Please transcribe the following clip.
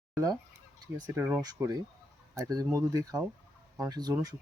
ঠিক আছে, এটা রস করে আর এটা যদি মধু দিয়ে খাও, মানুষের যৌন শক্তি।